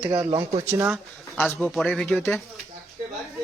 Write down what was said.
থেকে আর লং করছি না, আসবো পরের ভিডিওতে।